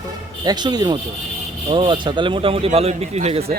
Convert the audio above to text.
100 কেজির মতো। ও আচ্ছা, তাহলে মোটামুটি ভালোই বিক্রি হয়ে গেছে।